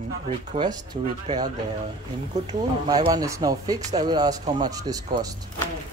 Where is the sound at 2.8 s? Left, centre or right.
Centre.